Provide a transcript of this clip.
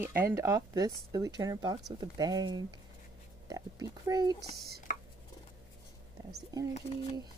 End off this Elite Trainer box with a bang. That would be great. There's the energy.